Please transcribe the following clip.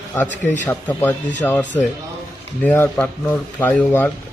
আজকে এই 7:35 আওয়ার্সে near পাটনোর flyover.